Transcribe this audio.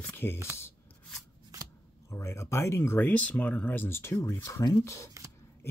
Case. All right, Abiding Grace, Modern Horizons 2 reprint.